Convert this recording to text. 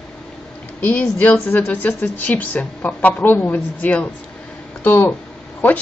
И сделать из этого теста чипсы, попробовать сделать. Кто хочет.